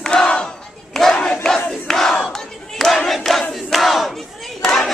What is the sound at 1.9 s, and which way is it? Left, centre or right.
Crowd, centre.